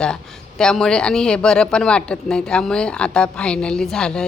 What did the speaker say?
त्यामुळे आणि हे बरं पण वाटत नाही, त्यामुळे आता फायनली झालं.